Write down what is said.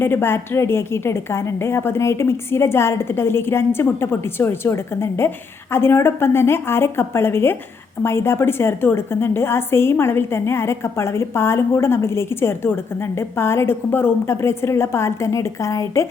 ഒരു ബാറ്റർ റെഡിയാക്കിയിട്ട് എടുക്കാനുണ്ട്. അപ്പോൾ അതിനായിട്ട് മിക്സിയിലെ ജാറെടുത്തിട്ട് അതിലേക്ക് ഒരു 5 മുട്ട പൊട്ടിച്ച് ഒഴിച്ച് കൊടുക്കുന്നുണ്ട്. അതിനോടൊപ്പം തന്നെ അര കപ്പളവിൽ മൈദാപ്പൊടി ചേർത്ത് കൊടുക്കുന്നുണ്ട്. ആ സെയിം അളവിൽ തന്നെ അര കപ്പ് അളവിൽ പാലും കൂടെ നമ്മളിതിലേക്ക് ചേർത്ത് കൊടുക്കുന്നുണ്ട്. പാലെടുക്കുമ്പോൾ റൂം ടെമ്പറേച്ചറുള്ള പാൽ തന്നെ എടുക്കാനായിട്ട്.